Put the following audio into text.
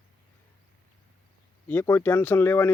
એ કોઈ ટેન્શન લેવાની.